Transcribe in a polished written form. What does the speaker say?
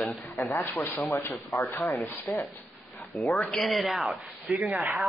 And that's where so much of our time is spent. Working it out, figuring out how